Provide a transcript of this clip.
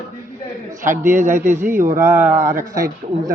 Side দিয়ে যাইতেছি, ওরা আরেক সাইড উল্টা।